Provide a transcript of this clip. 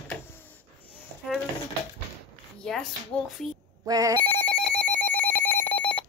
Yes, Wolfie. Where?